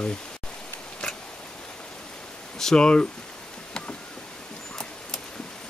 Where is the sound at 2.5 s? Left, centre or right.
Centre.